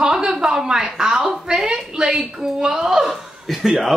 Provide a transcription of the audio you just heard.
Talk about my outfit, like whoa. Yeah.